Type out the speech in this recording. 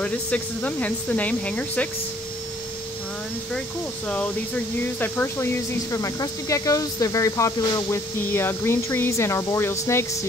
It is 6 of them, hence the name Hangar 6. And it's very cool. So these are used, I personally use these for my crested geckos. They're very popular with the green trees and arboreal snakes.